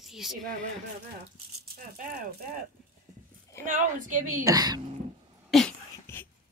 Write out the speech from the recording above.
Hey, bow, bow, bow, bow. Bow, bow, bow. No, Skippy.